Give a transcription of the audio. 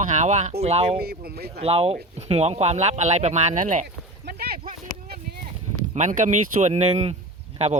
หาว่า ปุ๋ย เรา เคมีผมไม่ใส่ เราหวงความลับอะไรประมาณนั้นแหละ มันได้เพราะดินงั้นนี่ มันก็มีส่วนหนึ่งครับผม.